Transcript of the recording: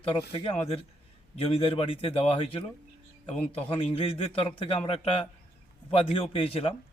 তরফ থেকে আমাদের জমিদার বাড়িতে দেওয়া হয়েছিল এবং তখন ইংরেজদের তরফ থেকে আমরা একটা উপাধিও পেয়েছিলাম।